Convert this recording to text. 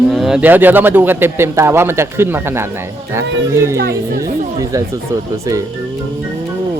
เดี๋ยวเรามาดูกันเต็มเต็มๆตาว่ามันจะขึ้นมาขนาดไหนนะนี่ ดีใจสุดๆดูสิ